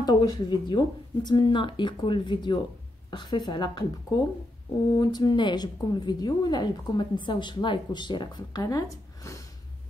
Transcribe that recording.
نطولش الفيديو، نتمنى يكون الفيديو خفيف على قلبكم، ونتمنى يعجبكم الفيديو. ولا عجبكم ما تنساوش لايك والاشتراك في القناة.